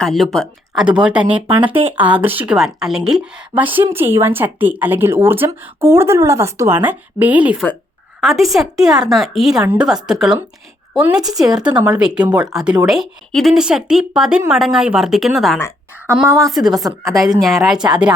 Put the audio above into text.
കല്ലുപ്പ്. അതുപോലെ തന്നെ പണത്തെ ആകർഷിക്കുവാൻ അല്ലെങ്കിൽ വശ്യം ചെയ്യുവാൻ ശക്തി അല്ലെങ്കിൽ ഊർജം കൂടുതലുള്ള വസ്തുവാണ് ബേ ലീഫ്. അതിശക്തിയാർന്ന ഈ രണ്ട് വസ്തുക്കളും ഒന്നിച്ച് ചേർത്ത് നമ്മൾ വെക്കുമ്പോൾ അതിലൂടെ ഇതിന്റെ ശക്തി 10 മടങ്ങായി വർദ്ധിക്കുന്നതാണ്. അമാവാസി ദിവസം, അതായത് ഞായറാഴ്ച.